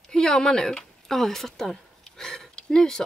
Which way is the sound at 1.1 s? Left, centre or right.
Centre.